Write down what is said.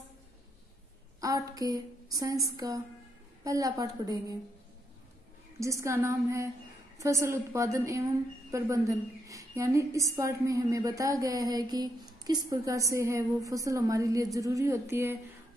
8 के साइंस का पहला पाठ पढ़ेंगे, जिसका नाम है फसल उत्पादन एवं प्रबंधन। यानी इस पाठ में हमें बताया गया है कि किस प्रकार से है वो फसल हमारे लिए जरूरी होती है।